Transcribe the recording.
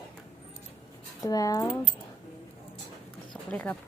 12. Sukli ka.